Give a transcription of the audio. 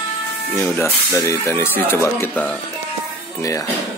Ini udah dari teknisi, coba kita ini ya.